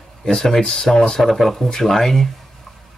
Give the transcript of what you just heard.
Essa é uma edição lançada pela Cultline.